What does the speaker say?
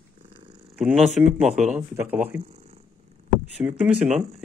Burnundan sümük mü akıyor lan? Bir dakika bakayım. Sümüklü müsün lan?